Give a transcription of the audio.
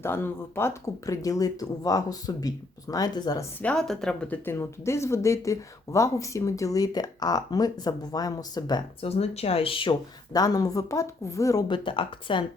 В даному випадку приділити увагу собі. Знаєте, зараз свята, треба дитину туди зводити, увагу всім уділити, а ми забуваємо себе. Це означає, що в даному випадку ви робите акцент.